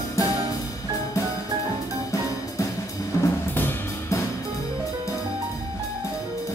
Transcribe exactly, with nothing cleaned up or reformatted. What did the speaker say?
(no speech)